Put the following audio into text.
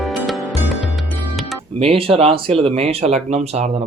மேஷ ராசி அல்லது மேஷ லக்னம் சார்ந்த.